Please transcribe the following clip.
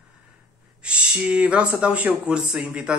Și vreau să dau și eu curs invitației.